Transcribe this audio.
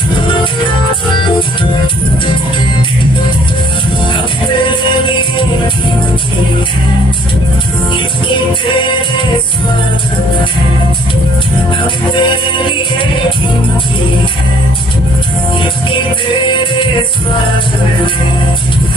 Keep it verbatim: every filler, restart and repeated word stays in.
हम तेरे लिए क्योंकि तेरे स्वर्ग, हम तेरे लिए क्योंकि तेरे स्वर्ग।